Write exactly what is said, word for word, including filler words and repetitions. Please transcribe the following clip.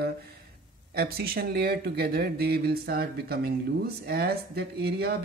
Abscission layer together, they will start becoming loose. As that area